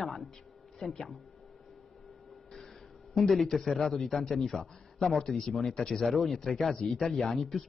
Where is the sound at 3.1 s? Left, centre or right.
Centre.